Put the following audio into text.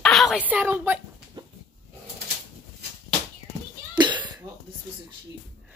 Ow, I sat on my... Well, this was a cheap.